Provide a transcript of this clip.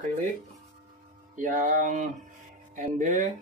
Akrilik yang NB.